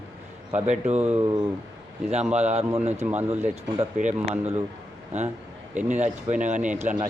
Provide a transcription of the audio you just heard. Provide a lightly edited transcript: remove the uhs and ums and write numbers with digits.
పబెట్టు నిజామాబాద్ ఆర్మూర్ నుంచి మందులు తెచ్చుకుంటా, పిరెప్ మందులు ఎన్ని చచ్చిపోయినా కానీ ఇట్లా.